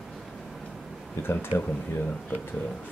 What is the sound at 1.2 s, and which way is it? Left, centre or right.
Speech, left.